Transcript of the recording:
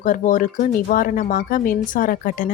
நுகர்வோருக்கு நிவாரணமாக மின்சார கட்டண.